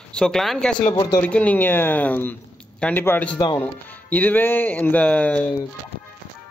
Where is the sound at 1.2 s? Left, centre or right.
Left.